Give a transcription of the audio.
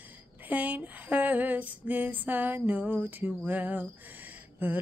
Pain hurts, this I know too well. But